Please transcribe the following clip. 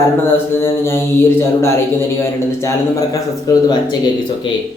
വരണ ദിവസത്തിൽ തന്നെ ഞാൻ ഈ ഒരു ചാനലോട് അറിയിക്കുന്ന എനിക്ക് വരുന്നുണ്ട്. ചാനൽ മറക്കാൻ സബ്സ്ക്രൈബ് ചെയ്ത് വച്ചേക്ക്. ഓക്കെ.